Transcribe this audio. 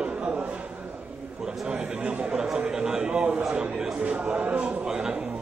Corazón, que teníamos corazón de ganar y entusiasmo de eso para ganar con.